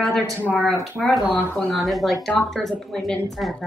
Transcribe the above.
Rather tomorrow. Tomorrow I have a lot going on. I have like doctor's appointments. I have